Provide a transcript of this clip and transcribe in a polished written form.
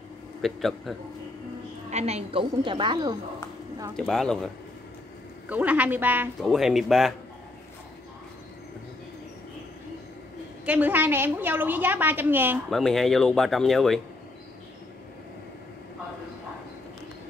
Kịch trực ha. Anh này cũ cũng chà bá luôn. Chà bá luôn hả? Cũ là 23. Cũ 23. Cây 12 này em cũng giao lưu với giá 300 ngàn. Mã 12 giao lưu 300 nha quý vị.